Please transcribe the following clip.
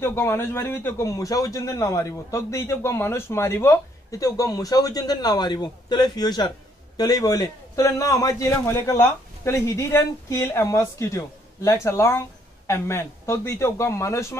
Íte uggúa manúic maribó, íte uggúa mucá foijjonto no maribó. Tók de íte uggúa manúic maribó, íte uggúa mucá foijjonto no maribó. Tóile future. Tóile íba óile. Tóile no maijjé hoilé kiyólla? Tóile he didn't kill a mosquito, let alone a man. Tók de íte uggúa manúic.